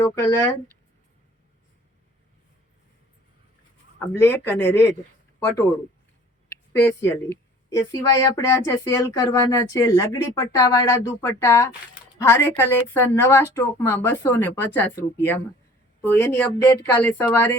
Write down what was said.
Colour, આ black અને red પટોળું specially. એ સિવાય આપણે આજે સેલ કરવાના છે લગડી પટ્ટાવાળા દુપટ્ટા, ભારે કલેક્શન નવા સ્ટોકમાં 250 રૂપિયામાં. તો એની અપડેટ કાલે સવારે.